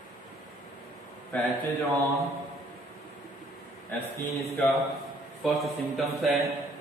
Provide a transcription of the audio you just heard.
Patches on skin इसका first symptoms है।